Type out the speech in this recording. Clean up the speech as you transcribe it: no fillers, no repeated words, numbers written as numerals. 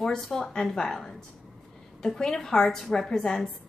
Forceful and violent. The Queen of Hearts represents